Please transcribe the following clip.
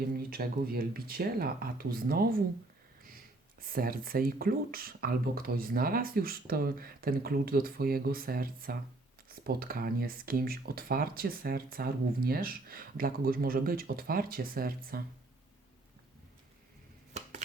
Tajemniczego wielbiciela, a tu znowu serce i klucz, albo ktoś znalazł już ten klucz do Twojego serca. Spotkanie z kimś, otwarcie serca również. Dla kogoś może być otwarcie serca.